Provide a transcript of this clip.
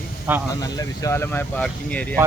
നല്ല വിശാലമായ parking area.